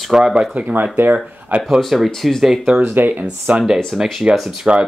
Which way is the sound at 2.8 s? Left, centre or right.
Right.